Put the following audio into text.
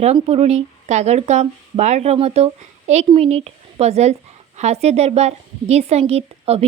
રંગપૂરણી, કાગળકામ, બાળ રમતો, એક મિનિટ પઝલ્સ, હાસ્ય દરબાર, ગીત સંગીત.